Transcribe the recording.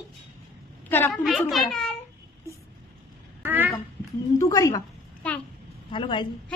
करा, तुम्ही सुरू करा. Welcome. तू कर इवा. काय? Hello guys.